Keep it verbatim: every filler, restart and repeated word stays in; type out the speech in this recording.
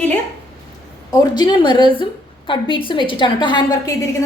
ഇതിൽ original മിറേഴ്സും cut ബീഡ്സും വെച്ചിട്ടാണ് കേട്ടോ ഹാൻഡ് വർക്ക് ചെയ്തിരിക്കുന്നത്.